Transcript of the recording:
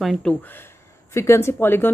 2। Frequency polygon.